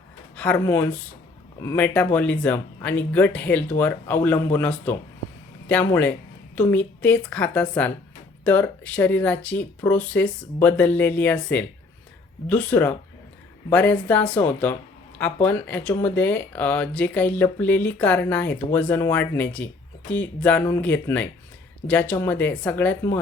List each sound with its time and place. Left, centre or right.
0.3 s a woman's voice: centre